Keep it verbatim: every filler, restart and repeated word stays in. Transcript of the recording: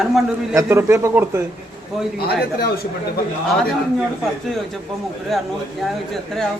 Wandoor village. എത്ര റുപ്യ ഇപ്പൊ കൊടുത്ത്? ഇപ്പോൾ ഇരുപതിനായിരം. ആദ്യം ഇങ്ങോട്ട് ഫസ്റ്റ് ചോദിച്ചപ്പോൾ മൂപ്പര് പറഞ്ഞു, ഞാൻ ചോദിച്ചു എത്രയാവും?